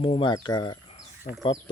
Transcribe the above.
หมู่มากก็ต้องปรับ